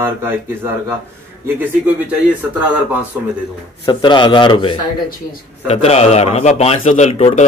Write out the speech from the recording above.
का, 21,000 का। ये किसी को भी चाहिए 17,500 में दे दूंगा। 17,000 रुपए। साइड अच्छी है। 17,000 ना, 500 तो टोटल।